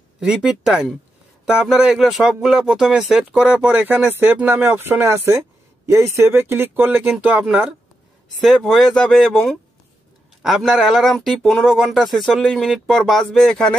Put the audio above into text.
Repeat time. তা আপনারা এগুলো সবগুলো প্রথমে সেট করার পর এখানে সেভ নামে অপশনে আছে, এই সেভে ক্লিক করলে কিন্তু আপনার সেভ হয়ে যাবে এবং আপনার অ্যালার্মটি 15 ঘন্টা 46 মিনিট পর বাজবে। এখানে।